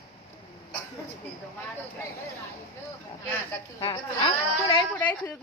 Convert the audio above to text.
ค่ะ เอ้า ผู้ใดถืก